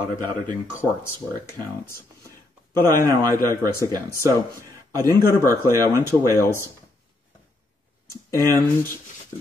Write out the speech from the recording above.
About it in courts where it counts. But I know I digress again. So I didn't go to Berkeley. I went to Wales. And